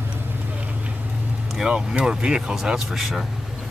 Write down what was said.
You know, newer vehicles, that's for sure.